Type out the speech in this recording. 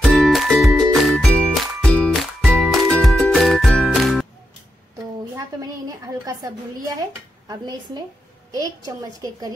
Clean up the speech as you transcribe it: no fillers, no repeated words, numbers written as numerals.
तो यहाँ पे मैंने इन्हें हल्का सा भून लिया है। अब मैं इसमें 1 चम्मच के करीब।